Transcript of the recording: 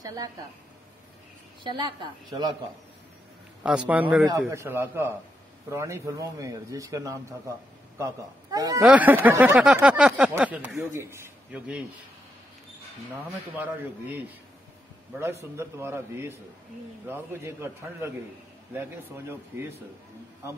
शलाका। शलाका। शलाका। आसमान में रहती है। शलाका। पुरानी फिल्मों में राजेश का नाम था काका। योगेश। योगेश नाम है तुम्हारा योगेश, बड़ा सुंदर तुम्हारा वेश, रात को जेकर ठंड लगे लेके सो जाओ खेस। हम।